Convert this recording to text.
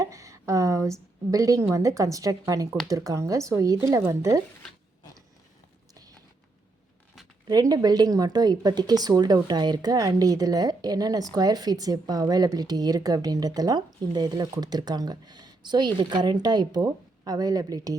Building வந்து construct பண்ணி கொடுத்துருக்காங்க. ஸோ இதில் வந்து ரெண்டு பில்டிங் மட்டும் இப்போதைக்கு சோல்ட் அவுட் ஆகிருக்கு. அண்டு இதில் என்னென்ன ஸ்கொயர் ஃபீட்ஸ் இப்போ அவைலபிலிட்டி இருக்குது அப்படின்றதெல்லாம் இந்த இதில் கொடுத்துருக்காங்க. ஸோ இது கரண்ட்டாக இப்போது அவைலபிலிட்டி.